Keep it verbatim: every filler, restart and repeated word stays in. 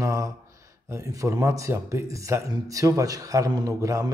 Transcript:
Informacja, by zainicjować harmonogramy.